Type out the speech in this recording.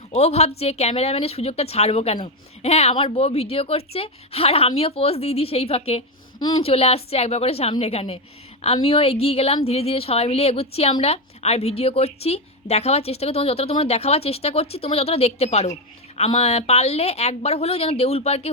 ও ভাবছে ক্যামেরাম্যানের সুযোগটা ছাড়বো কেন। হ্যাঁ, আমার বউ ভিডিও করছে আর আমিও পোজ দিয়ে দিই সেই ফাঁকে। চলে আসছে একবার করে সামনে এখানে। আমিও এগিয়ে গেলাম, ধীরে ধীরে সবাই মিলে এগোচ্ছি আমরা আর ভিডিও করছি, দেখাবার চেষ্টা করছি। তোমরা যতটা তোমরা দেখাবার চেষ্টা করছি, তোমরা যতটা দেখতে পারো। আমার পারলে একবার হলেও যেন দেউল পার্কে।